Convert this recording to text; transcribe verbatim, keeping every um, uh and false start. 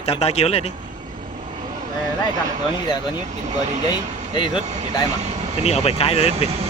จับได้เกี่ยวเลยนี่ เออไล่กันตัวนี้แต่ตัวนี้เป็นตัวที่ใหญ่ใหญ่ที่สุดที่ได้มา ทีนี้เอาไปขายเลยเป็น